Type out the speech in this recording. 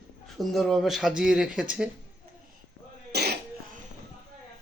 সুন্দরভাবে সাজিয়ে রেখেছে।